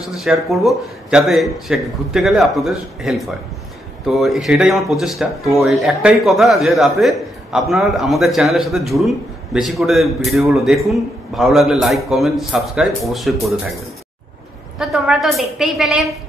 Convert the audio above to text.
সাথে শেয়ার করব, যাতে সে ঘুরতে গেলে আপনাদের হেল্প হয়। তো সেটাই আমার প্রচেষ্টা। তো একটাই কথা যে রাতে আপনার আমাদের চ্যানেলের সাথে জুড়ুন, বেশি করে ভিডিওগুলো দেখুন, ভালো লাগলে like, comment, subscribe অবশ্যই করতে থাকবেন। তো তোমরা তো দেখতেই পেলে।